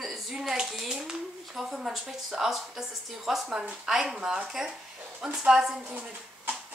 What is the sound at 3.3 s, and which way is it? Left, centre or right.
Speech, centre.